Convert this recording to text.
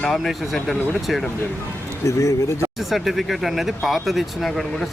Nomination సెంటర్లు కూడా చేయడం జరిగింది. సర్టిఫికేట్ అనేది పాతది ఇచ్చినా కానీ కూడా.